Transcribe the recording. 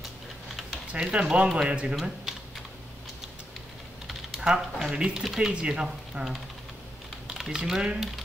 자, 일단 뭐 한 거예요, 지금은? 각 리스트 페이지에서 게시물.